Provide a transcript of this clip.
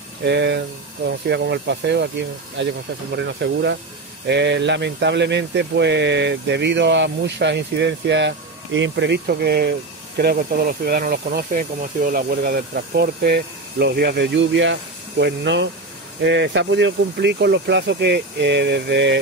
Conocida como el Paseo, aquí en calle José Moreno Segura. Lamentablemente, pues debido a muchas incidencias e imprevistos que creo que todos los ciudadanos los conocen, como ha sido la huelga del transporte, los días de lluvia, pues no se ha podido cumplir con los plazos que desde